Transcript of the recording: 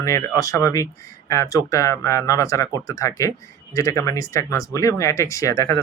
অস্বাভাবিক চোখটা নড়াচড়া করতে থাকে, যেটাকে আমরা নিস্ট্যাগমাস বলি, এবং অ্যাটেক্সিয়া দেখা।